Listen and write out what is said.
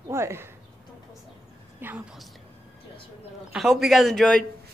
What? Don't post that. Yeah, I'm gonna post it. Dude, I swear to God, I hope you guys enjoyed.